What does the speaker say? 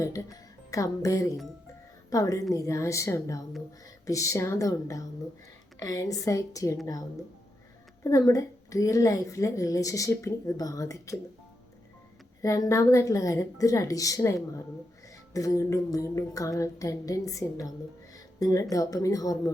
ആയിട്ട് കമ്പയർ ചെയ്യുന്നു. അപ്പോൾ അവിടെ ഒരു നിരാശ ഉണ്ടാവുന്നു, വിഷാദം ഉണ്ടാവുന്നു, ആൻസൈറ്റി ഉണ്ടാവുന്നു. അപ്പോൾ നമ്മുടെ റിയൽ ലൈഫിലെ റിലേഷൻഷിപ്പിനെ ഇത് ബാധിക്കുന്നു. രണ്ടാമതായിട്ടുള്ള കാര്യം, ഇതൊരു അഡിക്ഷനായി മാറുന്നു. ഇത് വീണ്ടും വീണ്ടും കാണാൻ ടെൻഡൻസി ഉണ്ടാകുന്നു. നിങ്ങളുടെ ഡോപ്പമിൻ ഹോർമോൺ.